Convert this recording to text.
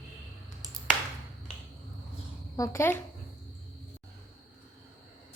Okay.